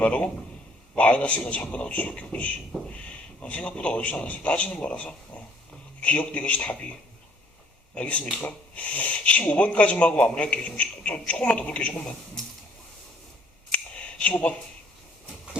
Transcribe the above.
얼마라고? 마이너스 1은 작거나 같을 수밖에 없지. 생각보다 어렵지 않았어. 따지는 거라서. 기역 디귿이 답이에요. 알겠습니까? 15번까지만 하고 마무리할게요. 조금만 더 볼게요. 조금만. 15번.